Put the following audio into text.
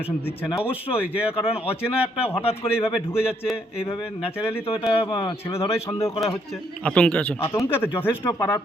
দিচ্ছে না অবশ্যই, যে কারণ অচেনা একটা হঠাৎ করে এইভাবে ঢুকে যাচ্ছে, এইভাবে ন্যাচারালি তো এটা ছেলে ধরাই সন্দেহ করা হচ্ছে। আতঙ্কে আছেন? আতঙ্কে তো যথেষ্ট পাড়ার।